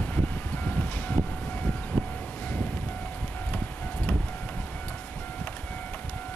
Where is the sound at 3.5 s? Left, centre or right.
Left.